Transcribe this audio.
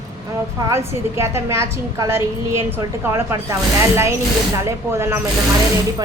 நம்ம falls இதுக்கேற்ற matching colour இல்லையேன்னு சொல்லிட்டு கவலைப்பட தேவையில்ல. லைனிங் இருந்தாலே போதும். நம்ம இந்த மாதிரி ரெடி.